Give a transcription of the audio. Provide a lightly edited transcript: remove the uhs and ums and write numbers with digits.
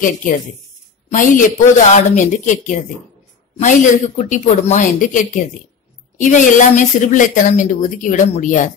கேட்கிறது. மயில் எப்போது ஆடும் என்று கேட்கிறது. மயிலிறகு குட்டி போடுமா என்று கேட்கிறது. இவை எல்லாமே சிறுபிள்ளைத்தனம் என்று ஒதுக்கிவிட முடியாது.